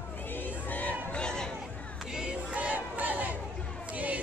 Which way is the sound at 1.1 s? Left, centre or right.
Centre.